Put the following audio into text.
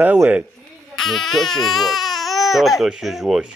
Ełek, no to się złości. To się złości.